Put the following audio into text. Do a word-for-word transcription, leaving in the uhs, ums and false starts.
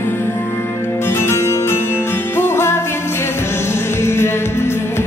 不画边界的原野。